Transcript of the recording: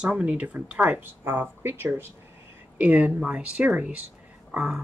So many different types of creatures in my series.